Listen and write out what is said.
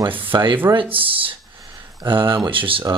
My favorites, which is